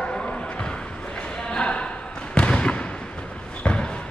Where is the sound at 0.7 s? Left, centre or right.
Centre.